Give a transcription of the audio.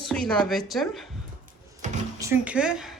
Su ilave edeceğim. Çünkü